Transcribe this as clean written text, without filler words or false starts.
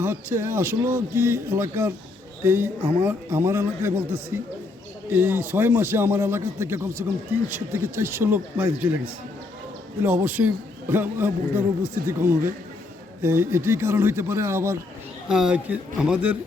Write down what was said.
হচ্ছে আসলে কি এলাকার এই আমার আমার এলাকায় বলতেছি, এই 6 মাসে আমার এলাকা থেকে কমসে কম 300 থেকে 400 লোক বাইরে চলে গেছে। তাহলে অবশ্যই ভোটার উপস্থিতি কম হবে, এটি কারণ হইতে পারে। আবার আমাদের।